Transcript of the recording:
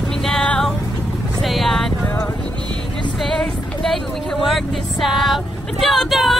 Me now. Say I know you need your space. Maybe we can work this out. But don't throw